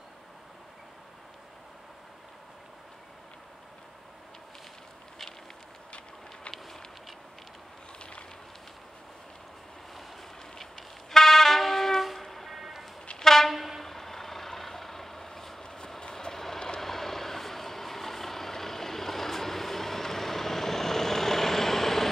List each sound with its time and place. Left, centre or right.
8.0 s fire: left
10.6 s train: centre
13.2 s train: centre
13.5 s train: centre
13.8 s vehicle: centre
15.6 s train: left
16.0 s vehicle: left
16.8 s vehicle: centre